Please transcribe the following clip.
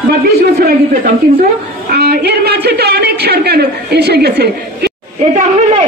বা 20 বছর আগে পেতাম, কিন্তু এর মাঝে তো অনেক সরকার এসে গেছে। এটা হলে।